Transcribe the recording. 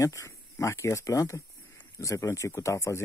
Marquei as plantas, os replantio que eu tava fazendo.